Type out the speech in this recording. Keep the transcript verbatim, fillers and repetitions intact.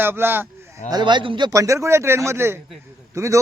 आपला. अरे भाई, तुमचे पंटर कुठे ट्रेन मधले तुम्ही?